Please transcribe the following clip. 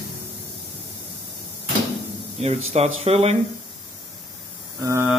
Here it starts filling.